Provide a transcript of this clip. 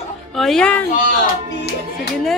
O, yan. Sige na.